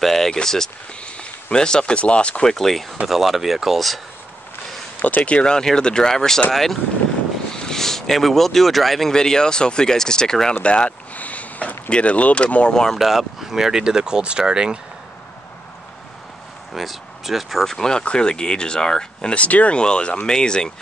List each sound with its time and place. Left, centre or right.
0.0 s a sound: centre
1.0 s speech: left
2.4 s speech: centre
3.1 s speech: centre
5.0 s speech: left; by 9.1 s centre
9.1 s speech: centre
10.6 s speech: left
11.1 s a sound: left
11.9 s speech: left
12.9 s speech: centre
16.7 s speech: centre
17.6 s speech: centre
19.3 s speech: left
19.8 s speech: left